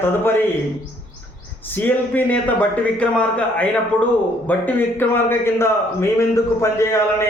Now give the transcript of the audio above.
తదుపరి సిఎల్పి నేత భట్టి విక్రమార్క అయినప్పుడు భట్టి విక్రమార్క కింద మేమెందుకు పనిచేయాలనే